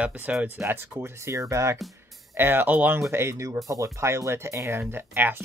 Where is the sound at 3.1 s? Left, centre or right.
Right.